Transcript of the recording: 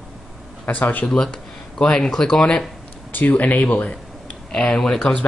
That's how it should look. Go ahead and click on it to enable it. And when it comes back